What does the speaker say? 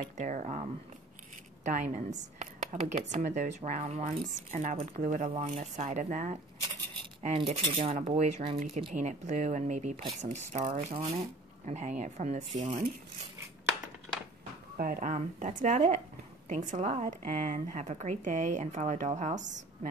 Like their diamonds. I would get some of those round ones and I would glue it along the side of that. And if you're doing a boy's room, you can paint it blue and maybe put some stars on it and hang it from the ceiling. But that's about it. Thanks a lot and have a great day, and follow Dollhouse.